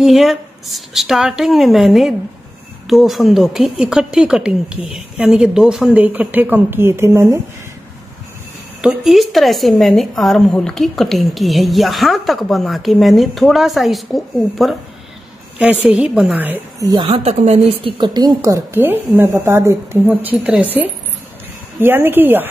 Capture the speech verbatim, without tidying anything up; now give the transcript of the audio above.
है। स्टार्टिंग में मैंने दो फंदों की इकट्ठी कटिंग की है, यानी कि दो फंदे इकट्ठे कम किए थे मैंने। तो इस तरह से मैंने आर्म होल की कटिंग की है। यहाँ तक बना के मैंने थोड़ा सा इसको ऊपर ऐसे ही बना है। यहाँ तक मैंने इसकी कटिंग करके मैं बता देती हूँ अच्छी तरह से, यानी कि यहाँ।